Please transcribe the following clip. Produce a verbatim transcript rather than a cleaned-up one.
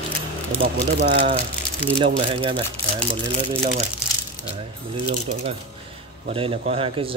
Được bọc một lớp uh, ni lông này anh em này. Đấy, một lớp ni lông này. Đấy, một ni lông trộn coi. Và đây là có hai cái.